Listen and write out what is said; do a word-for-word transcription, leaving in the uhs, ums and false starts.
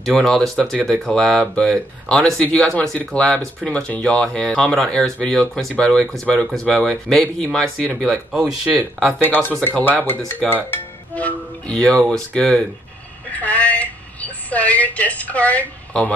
Doing all this stuff to get the collab, but honestly, if you guys want to see the collab, it's pretty much in y'all hands. Comment on Eric's video, Quincy by the way, Quincy by the way, Quincy by the way. Maybe he might see it and be like, oh shit, I think I was supposed to collab with this guy. Yo, what's good? Hi. So your Discord? Oh my.